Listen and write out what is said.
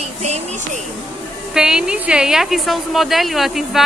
PMG. PMG. E aqui são os modelinhos, ela tem